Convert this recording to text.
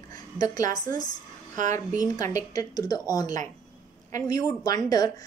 The classes are being conducted through the online. And we would wonder